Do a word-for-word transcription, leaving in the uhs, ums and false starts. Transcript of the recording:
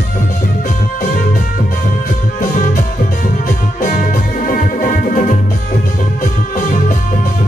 (no speech)